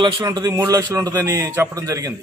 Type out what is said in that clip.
లక్షలు ఉంటుంది, 3 లక్షలు ఉంటుందని చెప్పడం జరిగింది.